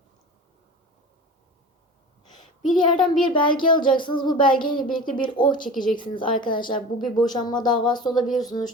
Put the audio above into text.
Bir yerden bir belge alacaksınız. Bu belgeyle birlikte bir oh çekeceksiniz arkadaşlar. Bu bir boşanma davası olabilir. Sonuçta.